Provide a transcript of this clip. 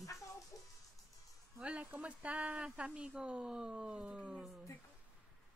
Hola, ¿cómo estás, amigo?